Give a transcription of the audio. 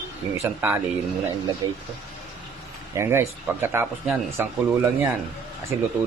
Yung isang tali, yun muna ilagay ko. Yan guys, pagkatapos niyan, isang kulo lang yan. Kasi luto.